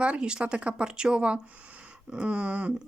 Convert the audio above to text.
Вверх йшла така парчова.